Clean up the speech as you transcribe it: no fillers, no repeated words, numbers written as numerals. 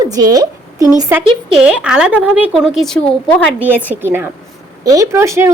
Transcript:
যে তিনি সাকিবকে আলাদাভাবে কোনো কিছু উপহার দিয়েছে কিনা। এই প্রশ্নের।